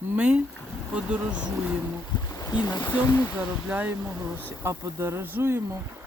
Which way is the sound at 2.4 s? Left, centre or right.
Left.